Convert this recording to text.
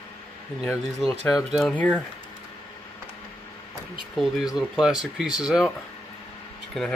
Then you have these little tabs down here. Just pull these little plastic pieces out. Just gonna